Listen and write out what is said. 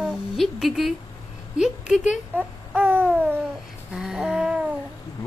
Yigigi. Yigigi. Ah.